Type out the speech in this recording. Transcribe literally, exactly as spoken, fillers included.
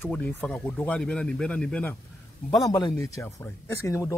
Cogo di? Fanga ko dɔgɔya de bɛ na, nin bɛ na, nin bɛ na. Balan balan in de ye cɛya fura ye. Est ce que ɲɛ bɛ dɔ?